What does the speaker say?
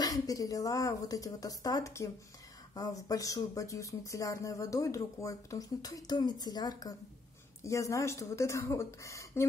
Перелила вот эти вот остатки в большую бадью с мицеллярной водой другой, потому что ну, то и то мицеллярка. Я знаю, что вот это вот.